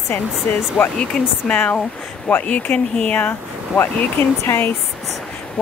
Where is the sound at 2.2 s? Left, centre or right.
Left.